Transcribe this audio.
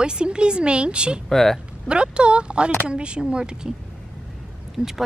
Simplesmente brotou. Olha, tinha um bichinho morto aqui. A gente pode